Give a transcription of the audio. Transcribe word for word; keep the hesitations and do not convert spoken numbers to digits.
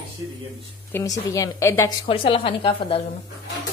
Μισή τη γέμισε. Τη μισή τη γέμισε. Ε, εντάξει, χωρίς τα λαχανικά φαντάζομαι.